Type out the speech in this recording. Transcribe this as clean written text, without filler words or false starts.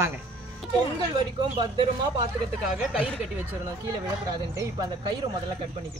வாங்க. பொங்கல் வரைக்கும் பத்திரமா பாத்துக்கிறதுக்காக கயிறு கட்டி வச்சிருந்தோம், கீழே விழக்கூடாதுன்ட்டு. இப்போ அந்த கயிறு முதல்ல கட் பண்ணிக்கலாம்.